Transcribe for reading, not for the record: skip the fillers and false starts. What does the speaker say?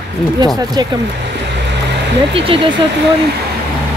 Ja sad čekam natječaj da se otvori.